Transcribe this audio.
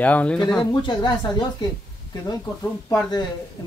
Que le dé muchas gracias a Dios que no encontró un par de.